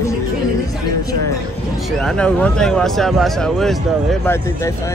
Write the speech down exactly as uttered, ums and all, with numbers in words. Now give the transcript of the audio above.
Shit, I know one thing about South by Southwest though. Everybody think they famous.